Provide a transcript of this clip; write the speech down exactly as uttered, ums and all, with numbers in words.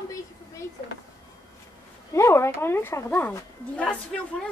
Een beetje verbeterd. Nee hoor, ik heb er niks aan gedaan. Die laatste film van ons.